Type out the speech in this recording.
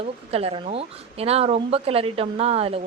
அளவுக்கு கிளறணும். ஏன்னா ரொம்ப கிளறிட்டோம்னா அதில்.